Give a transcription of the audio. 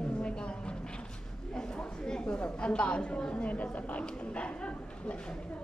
And bag. And there there's a bag in there.